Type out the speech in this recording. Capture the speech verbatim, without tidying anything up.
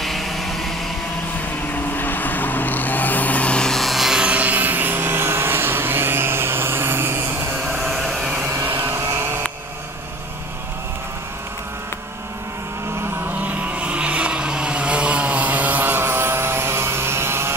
(no speech)